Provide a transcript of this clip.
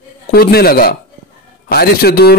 कूदने लगा। आरिफ से दूर।